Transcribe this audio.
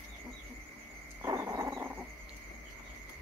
(no speech)